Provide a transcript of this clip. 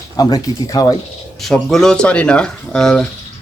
আমরা কি কি খাওয়াই। সবগুলো চারি না।